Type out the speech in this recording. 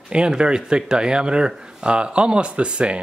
And very thick diameter, almost the same.